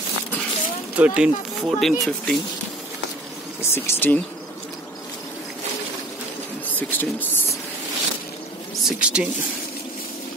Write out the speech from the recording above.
13, 14, 15, 16, 16, 16.